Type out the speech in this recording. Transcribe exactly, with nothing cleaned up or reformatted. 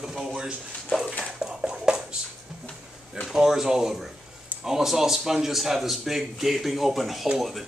The pores. Look at the pores. There are pores all over it. Almost all sponges have this big gaping open hole at the